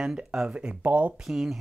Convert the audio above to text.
End of a ball peen.